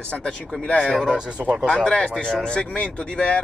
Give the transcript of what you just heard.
65.000 euro, andresti su qualcos'altro, andresti su un segmento diverso.